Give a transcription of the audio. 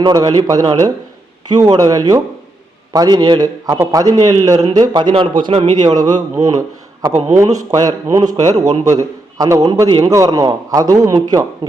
என்னோட value 14, கியூவோட value 17. அப்போ 17லேருந்து 14 போச்சுன்னா மீதி எவ்வளவு? 3. அப்போ 3 ஸ்கொயர், 3 ஸ்கொயர் 9. அந்த 9 எங்கே வரணும்? அதுவும் முக்கியம். இங்கே.